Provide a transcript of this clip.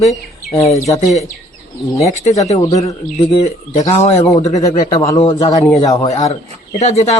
যাতে নেক্সটে যাতে ওদের দিকে দেখা হয় এবং ওদেরকে যাতে একটা ভালো জায়গা নিয়ে যাওয়া হয়। আর এটা যেটা।